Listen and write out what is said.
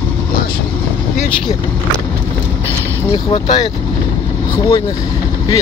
Нашей печке не хватает хвойных.